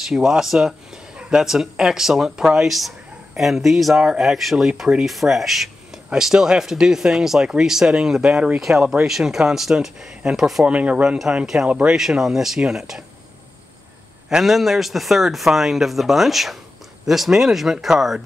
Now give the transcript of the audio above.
Yuasa. That's an excellent price, and these are actually pretty fresh. I still have to do things like resetting the battery calibration constant and performing a runtime calibration on this unit. And then there's the third find of the bunch, this management card.